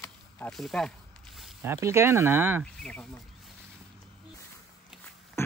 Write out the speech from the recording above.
Apple కాయ. Apple కాయనా?